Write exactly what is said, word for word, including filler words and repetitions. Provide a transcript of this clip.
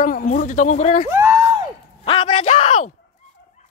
Murut di tongong kurang. Ah, Brajo.